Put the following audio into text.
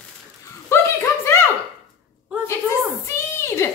Look, it comes out! Well, it's a seed!